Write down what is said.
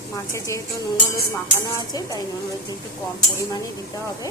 মাছে যেহেতু নুন হলুদ মাখানো আছে, তাই নুন হলুদ একটু কম পরিমাণে দিতে হবে।